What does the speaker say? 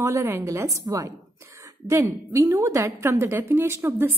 Smaller angle as y. Then we know that from the definition of the